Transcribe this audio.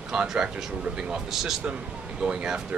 Contractors who are ripping off the system and going after.